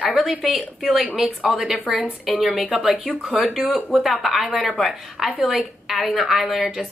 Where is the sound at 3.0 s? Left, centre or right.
Right.